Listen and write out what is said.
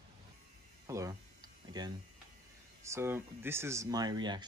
Hello again. So this is my reaction.